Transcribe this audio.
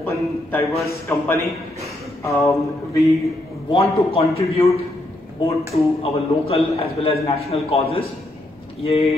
Open, diverse company. We want to contribute both to our local as well as national causes. ये।